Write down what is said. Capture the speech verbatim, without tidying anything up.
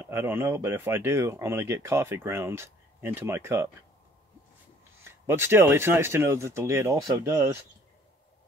I don't know, but if I do, I'm gonna get coffee grounds into my cup. But still, it's nice to know that the lid also does.